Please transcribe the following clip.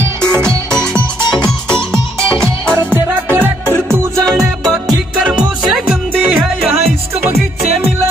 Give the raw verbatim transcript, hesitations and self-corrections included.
अरे तेरा करेक्टर तू जाने, बाकी कर्मों से गंदी है। यहाँ इश्क बगीचे मिले।